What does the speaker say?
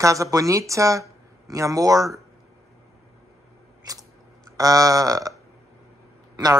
Casa Bonita, Mi Amor, not